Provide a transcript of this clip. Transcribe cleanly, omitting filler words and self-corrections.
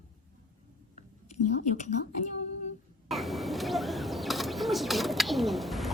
아닌가? 이렇게인가? 안녕. 한 번씩 이렇게.